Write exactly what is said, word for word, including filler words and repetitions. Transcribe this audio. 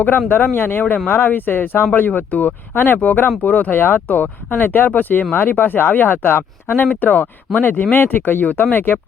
Programme દરમિયાન એમણે મારા વિશે સાંભળ્યું હતું અને પ્રોગ્રામ પૂરો થયા હતો અને ત્યાર પછી એ મારી પાસે આવ્યા હતા અને મિત્રો, મને ધીમેથી કહ્યું, તમે કેપ્ટન.